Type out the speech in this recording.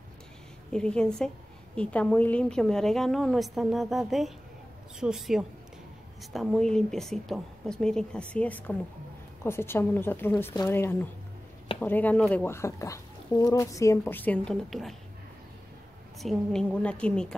Y fíjense, y está muy limpio mi orégano, no está nada de sucio. Está muy limpiecito. Pues miren, así es como cosechamos nosotros nuestro orégano. Orégano de Oaxaca, puro 100% natural, sin ninguna química.